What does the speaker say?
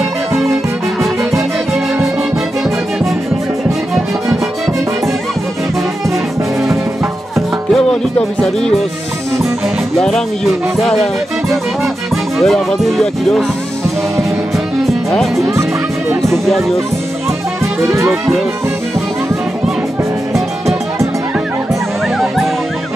Qué bonito, mis amigos, la gran yunzada de la familia Quiroz. Ah, feliz, feliz cumpleaños, Cirilo Quiroz.